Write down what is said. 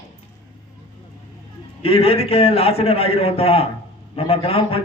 ಈ ವೇದಿಕೆಯಲ್ಲಿ ಆಸೀನರಾಗಿರುವಂತಹ ನಮ್ಮ ಗ್ರಾಮ.